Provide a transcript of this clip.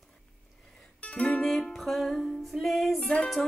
Une épreuve les attend.